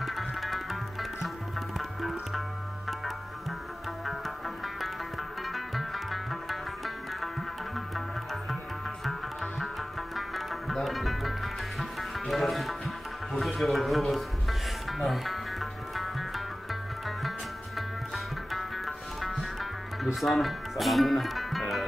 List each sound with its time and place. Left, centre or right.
0.0 s music: centre
1.8 s music: centre
5.5 s music: centre
9.0 s music: centre
17.7 s music: centre
20.2 s speech: centre